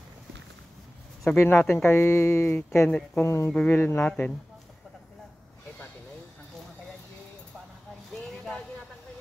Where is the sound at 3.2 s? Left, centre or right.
Left.